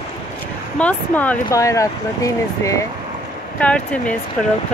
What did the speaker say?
Masmavi bayraklı denizi, tertemiz pırıl pırıl.